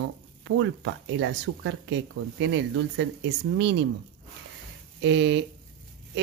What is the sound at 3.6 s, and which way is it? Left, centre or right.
Speech, right.